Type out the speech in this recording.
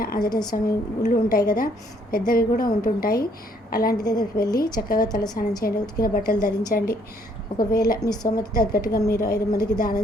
ఆంజనేయ స్వామి గుళ్ళు ఉంటాయి కదా, పెద్దవి కూడా ఉంటుంటాయి. అలాంటి దగ్గరికి వెళ్ళి చక్కగా తలస్నానం చేయండి, ఉతికిన బట్టలు ధరించండి. ఒకవేళ మీ స్తోమత తగ్గట్టుగా మీరు 5 మందికి దానం.